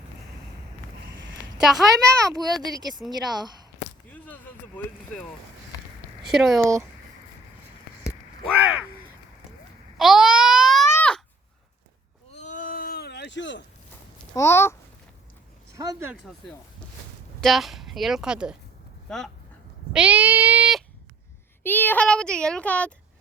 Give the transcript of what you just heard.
자, 할매만 보여드리겠습니다. 윤선 선수 보여주세요. 싫어요. 어! 오, 나이스. 어? 참 잘 쳤어요. 자, 옐로 카드. 자, 이 할아버지 옐로 카드.